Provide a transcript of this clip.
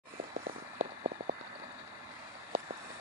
(no speech)